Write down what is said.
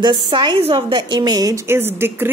The size of the image is decreased.